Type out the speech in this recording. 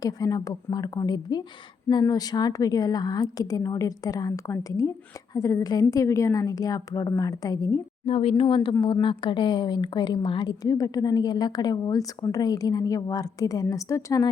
ಕೆಫೆನ book ಮಾಡ್ಕೊಂಡಿದ್ವಿ. ನಾನು short video ಎಲ್ಲ ಹಾಕಿದ್ದೆ, ನೋಡಿರ್ತೀರ ಅಂದ್ಕೊತೀನಿ. ಅದರದ್ದು ಲೆಂತಿ ವಿಡಿಯೋ ನಾನಿಲ್ಲಿ ಅಪ್ಲೋಡ್ ಮಾಡ್ತಾಯಿದ್ದೀನಿ. ನಾವು ಇನ್ನೂ ಒಂದು 3-4 ಕಡೆ ಎನ್ಕ್ವೈರಿ ಮಾಡಿದ್ವಿ. ಬಟ್ ನನಗೆ ಎಲ್ಲ ಕಡೆ ಹೋಲ್ಸ್ಕೊಂಡ್ರೆ ಇಲ್ಲಿ ನನಗೆ ವರ್ತಿದೆ ಅನ್ನಿಸ್ತು. ಚೆನ್ನಾಗಿ.